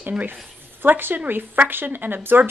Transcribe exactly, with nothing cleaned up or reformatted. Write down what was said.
In reflection, refraction, and absorption.